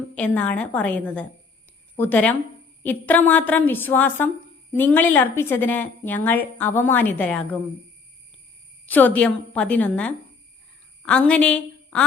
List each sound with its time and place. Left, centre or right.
0.2 s a woman's voice: centre
8.9 s a woman's voice: centre